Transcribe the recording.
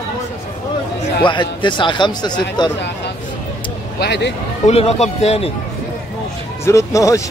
195 6 4. واحد إيه؟ قول الرقم تاني. 012.